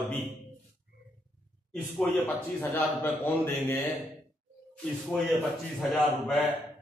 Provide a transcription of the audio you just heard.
B. इसको ये 25,000 रुपए कौन देंगे? इसको ये 25,000 रुपए।